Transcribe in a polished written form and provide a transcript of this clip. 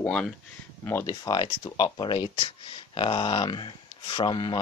One modified to operate from